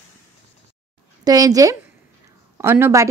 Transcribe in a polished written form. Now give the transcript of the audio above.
তো এই যে অন্য বাটি।